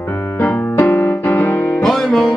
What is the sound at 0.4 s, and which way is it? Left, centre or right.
Music, left.